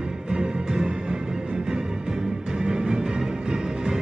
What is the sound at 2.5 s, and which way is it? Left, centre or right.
Music, right.